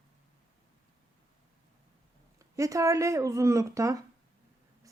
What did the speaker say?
Yeterli uzunlukta.